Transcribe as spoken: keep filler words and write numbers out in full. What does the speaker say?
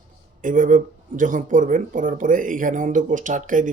এইভাবে যখন পরবেন, পরার পরে এইখানে অন্ধকোষটা আটকাই দিবেন।